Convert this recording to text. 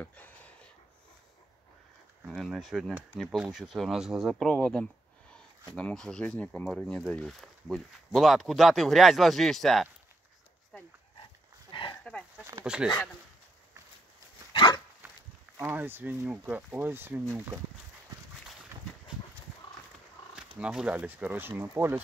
Наверное, сегодня не получится у нас с газопроводом, потому что жизни комары не дают. Булат, куда ты в грязь ложишься? Встань. Давай, пошли. Пошли. Рядом. Ай, свинюка, ой, свинюка. Нагулялись, короче, мы по лесу.